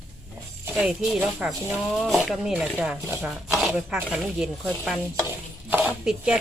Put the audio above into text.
ได้ที่แล้วค่ะพี่น้องก็นี่แหละจ้ะแล้วก็เอาไปพักให้มันเย็นค่อยปั่น เอาปิดแก๊ส